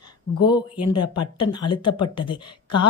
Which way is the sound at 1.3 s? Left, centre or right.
Centre.